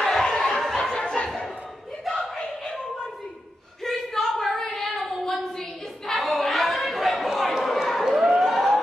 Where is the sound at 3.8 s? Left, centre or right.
Centre.